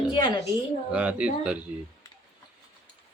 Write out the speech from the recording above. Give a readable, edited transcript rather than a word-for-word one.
ना ती. हा, तीच करशी.